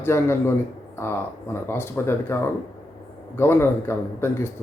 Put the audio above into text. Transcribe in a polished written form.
రాజ్యాంగంలోని మన రాష్ట్రపతి అధికారాలు, గవర్నర్ అధికారాలను ఉటంకిస్తూ.